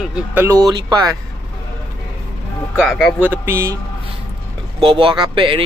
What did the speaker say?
Telur lipas. Buka cover tepi, bawah-bawah kapek ni.